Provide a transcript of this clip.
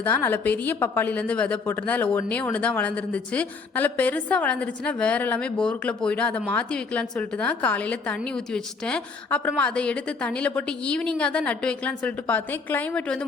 தான் நல்ல பெரிய பப்பாளிலேருந்து விதை போட்டிருந்தேன். அதில் ஒன்றே ஒன்று தான் வளர்ந்துருந்துச்சு. நல்லா பெருசாக வளர்ந்துருச்சுன்னா வேறு எல்லாமே போருக்குள்ளே போயிடும். அதை மாற்றி வைக்கலான்னு சொல்லிட்டு தான் காலையில் தண்ணி ஊற்றி வச்சுட்டேன். அப்புறமா அதை எடுத்து தண்ணியில் போட்டு ஈவினிங்காக தான் நட்டு வைக்கலான்னு சொல்லிட்டு பார்த்தேன். கிளைமேட் வந்து